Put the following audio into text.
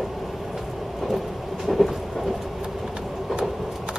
(no speech)